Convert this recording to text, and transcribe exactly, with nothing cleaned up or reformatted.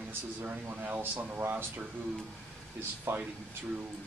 Is there anyone else on the roster who is fighting through?